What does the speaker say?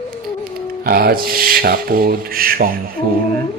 আজ সাপদ সংকুল।